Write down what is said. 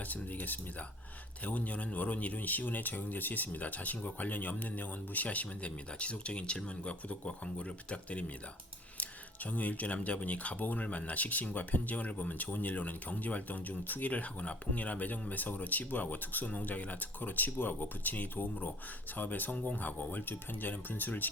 말씀드리겠습니다. 대운년은 월운, 일운, 시운에 적용될 수 있습니다. 자신과 관련이 없는 내용은 무시하시면 됩니다. 지속적인 질문과 구독과 광고를 부탁드립니다. 정유일주 남자분이 갑오운을 만나 식신과 편재운을 보면 좋은 일로는 경제활동 중 투기를 하거나 폭리나 매정매석으로 치부하고 특수농작이나 특허로 치부하고 부친의 도움으로 사업에 성공하고 월주 편재는 분수를